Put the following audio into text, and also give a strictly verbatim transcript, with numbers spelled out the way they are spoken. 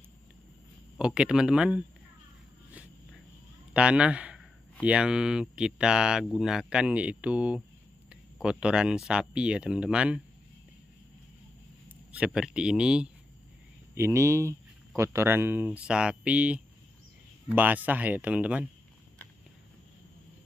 Oke teman-teman, tanah yang kita gunakan yaitu kotoran sapi ya teman-teman. Seperti ini. Ini kotoran sapi basah ya teman-teman.